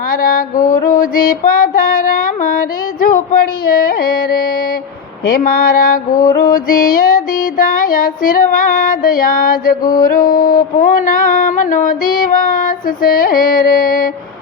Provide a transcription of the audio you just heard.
મારા ગુરુજી પધાર્યા મારી ઝૂંપડીએ રે. હે મારા ગુરુજીએ દીધા આશીર્વાદ, આજ ગુરુ પૂનમનો દિવસ છે રે.